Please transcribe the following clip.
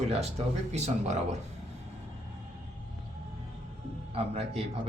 চলে আসতে হবে পিছন বরাবর। আমরা এইভাবে।